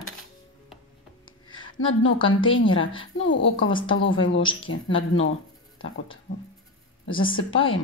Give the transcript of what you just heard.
На дно контейнера, ну, около столовой ложки на дно, так вот засыпаем.